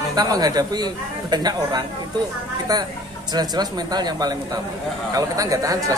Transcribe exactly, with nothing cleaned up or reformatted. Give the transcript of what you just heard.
Kita menghadapi banyak orang itu kita jelas-jelas mental yang paling utama. Kalau kita nggak tahan, jelas.